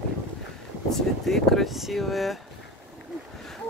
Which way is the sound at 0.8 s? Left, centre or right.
Centre.